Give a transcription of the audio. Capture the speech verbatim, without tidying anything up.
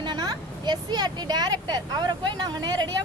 என்னன்னா SCERT director அவரை போய் நாங்கள் நேரடியாக.